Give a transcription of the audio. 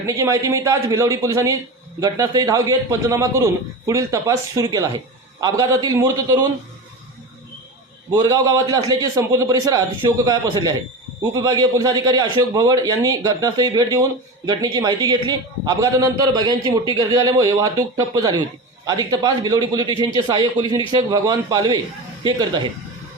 घटनेची माहिती मिळताच भिलवडी पोलिसांनी घटनास्थळी धाव घेत पंचनामा करून पुढील तपास सुरू केला आहे. अपघातातील मृत तरुण बोरगाव गावातील असल्याचे संपूर्ण परिसरात शोककळा पसरली आहे. उपविभागीय पोलीस अधिकारी अशोक भवड यांनी घटनास्थळी भेट देऊन घटनेची माहिती घेतली. अपघातानंतर बग्यांची मोठी गर्दी झाल्यामुळे वाहतूक ठप्प झाली होती. अधिक तपास भिलवडी पोलीस स्टेशनचे सहाय्यक पोलीस निरीक्षक भगवान पालवे हे करत आहेत.